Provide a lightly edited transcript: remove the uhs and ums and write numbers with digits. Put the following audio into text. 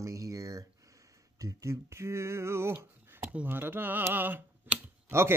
Me here. Do, do, do. La da da. Okay.